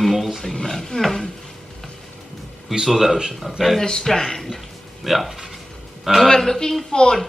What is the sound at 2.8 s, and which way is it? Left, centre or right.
Speech, centre.